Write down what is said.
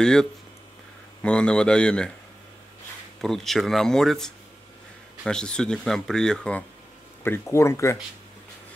Привет! Мы на водоеме пруд Черноморец. Значит, сегодня к нам приехала прикормка.